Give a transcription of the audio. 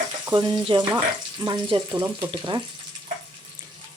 கொஞ்சமாக மஞ்சள் தூளும் போட்டுக்கிறேன்.